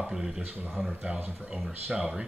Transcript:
Populated this with 100,000 for owner's salary.